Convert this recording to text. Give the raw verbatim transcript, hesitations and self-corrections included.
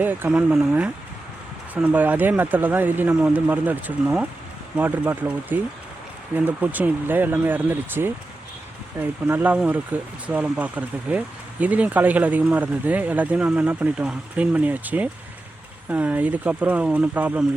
Comment பண்ணுங்கள். So நம்ம அதே மெத்தடில் தான் இதுலேயும் நம்ம வந்து மருந்து அடிச்சிருந்தோம். வாட்டர் பாட்டிலை ஊற்றி எந்த பூச்சியும் இல்லை, எல்லாமே இறந்துடுச்சு. இப்போ நல்லாவும் இருக்குது சோளம் பார்க்குறதுக்கு. இதுலேயும் களைகள் அதிகமாக இருந்தது. எல்லாத்தையும் நம்ம என்ன பண்ணிட்டோம், க்ளீன் பண்ணியாச்சு. இதுக்கப்புறம் ஒன்றும் ப்ராப்ளம் இல்லை.